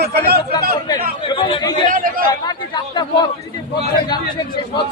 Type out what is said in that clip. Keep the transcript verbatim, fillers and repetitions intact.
যোগদান করবেন এবং এই যে তার যে যাত্রা পথ, তিনি যে পথ ধরে যাচ্ছেন, সেই পথ।